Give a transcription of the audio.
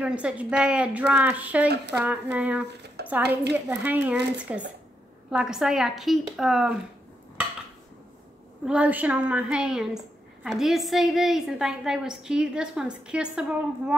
Are in such bad dry shape right now, so I didn't get the hands because, like I say, I keep lotion on my hands. I did see these and think they was cute. This one's Kissable.